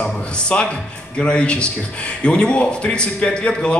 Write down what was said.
Самых саг героических. И у него в 35 лет голова.